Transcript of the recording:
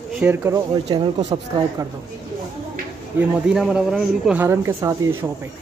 Share करो और channel को सब्सक्राइब कर दो। ये मदीना मुनव्वरा में बिल्कुल हरम के साथ ये शॉप है।